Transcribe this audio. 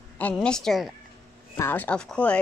And Mr. Mouse, of course.